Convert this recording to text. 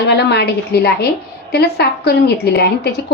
वाला माठ घेतलेला आहे, त्याला साफ करून घेतलेले आहे. त्याचे.